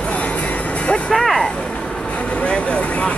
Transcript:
What's that? Rando.